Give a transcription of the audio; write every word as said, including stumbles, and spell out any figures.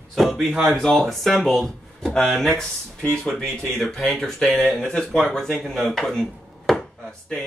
So the beehive is all assembled. Uh, next piece would be to either paint or stain it, and at this point we're thinking of putting uh, stain.